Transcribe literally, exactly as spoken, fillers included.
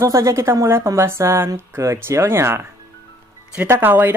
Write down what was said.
Langsung saja kita mulai pembahasan kecilnya. Cerita Kawaii.